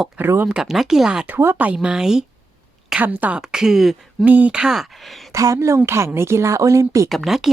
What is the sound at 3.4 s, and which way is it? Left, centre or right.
Speech, centre.